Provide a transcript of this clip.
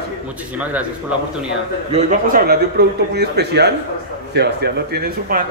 Muchísimas gracias por la oportunidad. Y hoy vamos a hablar de un producto muy especial. Sebastián lo tiene en su mano.